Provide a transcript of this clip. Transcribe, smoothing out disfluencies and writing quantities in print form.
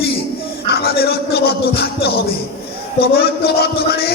আমাদের ঐক্যবদ্ধ থাকতে হবে। তবে ঐক্যবদ্ধ মানে।